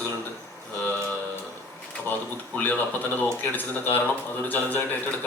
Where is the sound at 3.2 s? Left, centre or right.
Left.